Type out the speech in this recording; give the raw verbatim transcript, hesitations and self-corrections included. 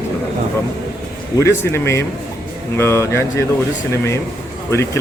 അപ്പം ഒരു സിനിമയും ഉം, ഞാൻ ചെയ്ത ഒരു സിനിമയും ഒരിക്കലും.